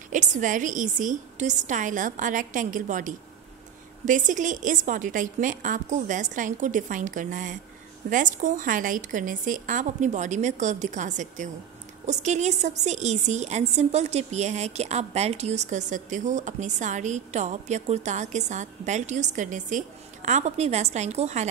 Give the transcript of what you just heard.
It's very easy to style up a rectangle body. Basically इस body type में आपको waist line को define करना है। वेस्ट को हाईलाइट करने से आप अपनी बॉडी में कर्व दिखा सकते हो। उसके लिए सबसे easy and simple tip यह है कि आप बेल्ट यूज़ कर सकते हो। अपनी साड़ी, टॉप या कुर्ता के साथ बेल्ट यूज़ करने से आप अपनी वेस्ट लाइन को हाईलाइट।